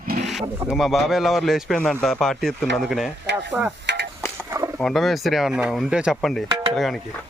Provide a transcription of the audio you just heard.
ఇంకా మా బాబాయ్ లవర్ లేచిపోయిందంట, పార్టీ ఇస్తుంది అందుకనే. వంట మేస్త్రి ఏమన్నా ఉంటే చెప్పండి పిల్లగానికి.